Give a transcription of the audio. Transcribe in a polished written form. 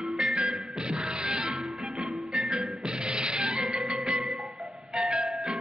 (no speech)